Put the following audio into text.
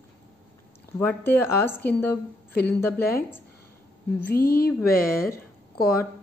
What they ask in the fill in the blanks? We were caught.